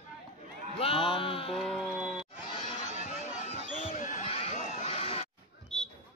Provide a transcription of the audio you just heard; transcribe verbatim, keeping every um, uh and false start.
आम्बो।